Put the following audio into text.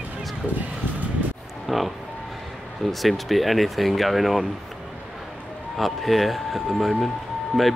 It's cool. Oh, doesn't seem to be anything going on up here at the moment.